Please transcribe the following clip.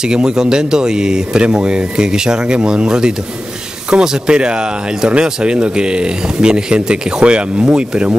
Así que muy contento y esperemos que ya arranquemos en un ratito. ¿Cómo se espera el torneo sabiendo que viene gente que juega muy pero muy